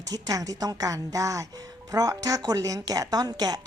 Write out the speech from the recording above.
ทิศทางที่ต้องการได้ เพราะถ้าคนเลี้ยงแกะต้อนแกะ